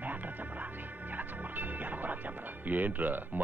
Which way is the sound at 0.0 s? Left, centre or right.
Right.